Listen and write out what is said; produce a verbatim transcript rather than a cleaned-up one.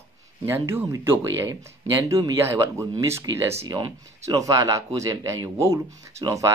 Ñande o mi dogoyay, ñande o mi yahay waɗgo musculation. Sinon faala cousin ɓe an yo wowlu, sinon faala.